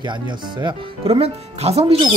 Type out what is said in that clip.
아니었어요. 그러면 가성비적으로.